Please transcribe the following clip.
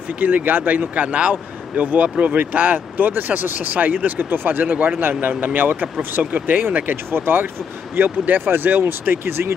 Fiquem ligados aí no canal, eu vou aproveitar todas essas saídas que eu tô fazendo agora na minha outra profissão que eu tenho, né, que é de fotógrafo, e eu puder fazer uns takezinhos.